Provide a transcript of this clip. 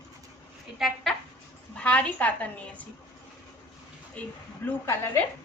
এটা একটা ভারী কাতান নিয়েছি, এই ব্লু কালারের।